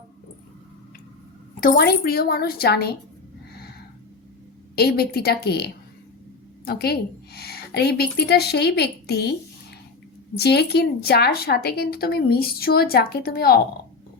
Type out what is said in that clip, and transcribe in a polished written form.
তোমার এই প্রিয় মানুষ জানে এই ব্যক্তিটা কে, ওকে? আর এই ব্যক্তিটা সেই ব্যক্তি যে যার সাথে কিন্তু তুমি মিশছো, যাকে তুমি।